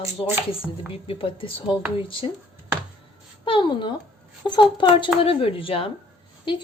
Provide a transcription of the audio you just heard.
Zor kesildi büyük bir patates olduğu için. Ben bunu ufak parçalara böleceğim. İlk